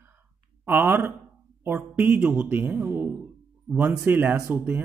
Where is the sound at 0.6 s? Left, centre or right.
Right.